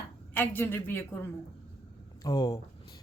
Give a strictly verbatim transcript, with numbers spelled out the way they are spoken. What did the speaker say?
একজনের বিয়ে করবো। ও।